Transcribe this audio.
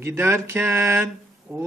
Giderken.